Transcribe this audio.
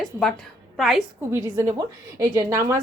But price খুবই reasonable. এই যে নামাজ।